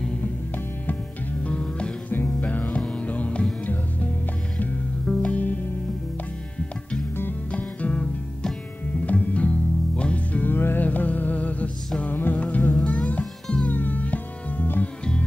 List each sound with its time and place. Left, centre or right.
1.4 s music: centre
2.0 s music: left
2.6 s music: centre
5.0 s music: centre
5.3 s music: left
7.5 s music: left